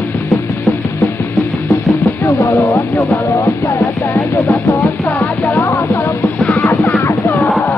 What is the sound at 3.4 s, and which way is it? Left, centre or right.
Music, left.